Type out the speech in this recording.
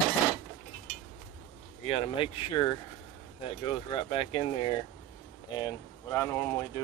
You got to make sure that goes right back in there. And what I normally do